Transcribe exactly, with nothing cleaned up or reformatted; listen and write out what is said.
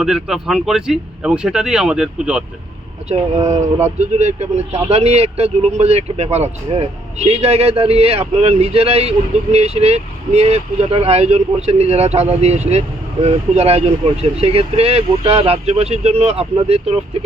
আমাদের একটা ফান্ড করেছি এবং সেটা দিয়ে আমাদের পুজো হচ্ছে। আচ্ছা, আহ, রাজ্য জুড়ে একটা মানে চাঁদা নিয়ে একটা জুলুমবাজের একটা ব্যাপার আছে, হ্যাঁ, সেই জায়গায় দাঁড়িয়ে আপনারা নিজেরাই উদ্যোগ নিয়ে এসে নিয়ে পূজাটার আয়োজন করছেন, নিজেরা চাঁদা দিয়ে এসে আহ, পূজার আয়োজন করছেন, সেক্ষেত্রে গোটা রাজ্যবাসীর জন্য আপনাদের তরফ থেকে।